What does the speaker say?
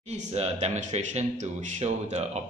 This is a demonstration to show the